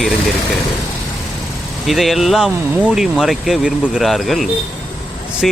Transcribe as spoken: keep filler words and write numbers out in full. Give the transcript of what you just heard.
இருந்திருக்கிறது. இதையெல்லாம் மூடி மறைக்க விரும்புகிறார்கள்.